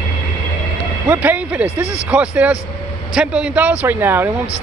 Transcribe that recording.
We're paying for this. This is costing us $10 billion right now, and it won't.